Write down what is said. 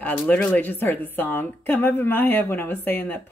I literally just heard the song come up in my head when I was saying that.